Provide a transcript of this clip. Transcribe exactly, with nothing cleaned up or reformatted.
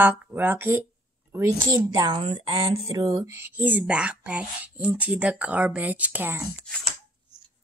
Walked Rocky, Ricky down and threw his backpack into the garbage can.